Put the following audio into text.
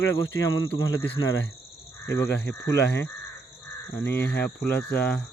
सगळ्या गोष्टी यामधून तुम्हाला दिसणार आहे. हे बघा, हे फुल आहे आणि ह्या फुलाचा.